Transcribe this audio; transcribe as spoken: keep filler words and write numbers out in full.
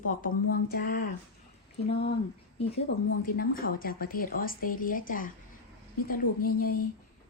ปอกบักม่วงจ้า พี่น้อง นี่คือบักม่วงที่นำเข้าจากประเทศออสเตรเลียจ้า มีแตะลูกใหญ่ๆ